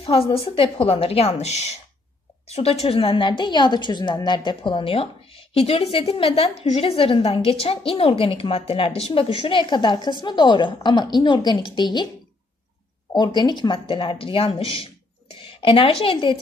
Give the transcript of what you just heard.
Fazlası depolanır. Yanlış. Suda çözünenler de yağda çözünenler depolanıyor. Hidroliz edilmeden hücre zarından geçen inorganik maddelerdir. Şimdi bakın şuraya kadar kısmı doğru ama inorganik değil, organik maddelerdir. Yanlış. Enerji elde